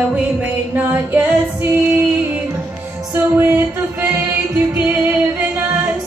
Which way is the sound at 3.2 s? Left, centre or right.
Right.